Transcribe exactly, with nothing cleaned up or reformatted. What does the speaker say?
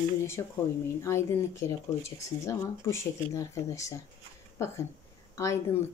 Güneşe koymayın. Aydınlık yere koyacaksınız ama bu şekilde arkadaşlar. Bakın aydınlık.